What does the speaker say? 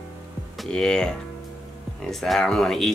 Yeah. I'm gonna eat.